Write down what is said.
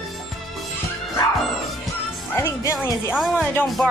I think Bentley is the only one that don't bark.